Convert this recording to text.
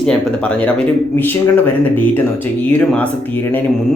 ഞാൻ ഇപ്പോൾ ഇത് പറഞ്ഞുതരാം. ഒരു മിഷൻ കണ്ട് വരുന്ന ഡേറ്റ് എന്ന് വെച്ചാൽ ഈ ഒരു മാസം തീരണതിന് മുന്നേ.